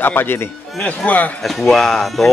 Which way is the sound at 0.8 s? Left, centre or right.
Left.